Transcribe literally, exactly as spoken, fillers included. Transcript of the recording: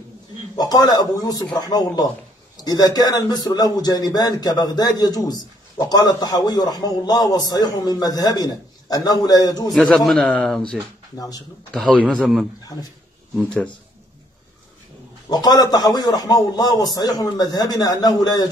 وقال أبو يوسف رحمه الله: إذا كان المصر له جانبان كبغداد يجوز. وقال الطحاوي رحمه الله: والصحيح من مذهبنا أنه لا يجوز. مذهب من يا مسيح؟ نعم شيخنا. طحاوي مذهب من؟ الحنفي. ممتاز. وقال الطحاوي رحمه الله: والصحيح من مذهبنا أنه لا يجوز.